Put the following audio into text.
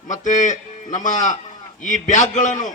ಮತ್ತೆ ನಮ್ಮ ಈ ಬ್ಯಾಗ್ಗಳನ್ನು.